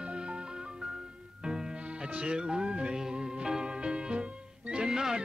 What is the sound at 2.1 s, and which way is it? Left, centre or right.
Music, right.